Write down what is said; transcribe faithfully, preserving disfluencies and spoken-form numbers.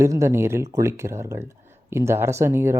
குளிர்ந்த நீரில் குளிக்கிறார்கள். இந்த அரச நீர்.